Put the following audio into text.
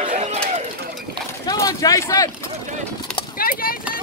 Come on, Jason! Go, Jason!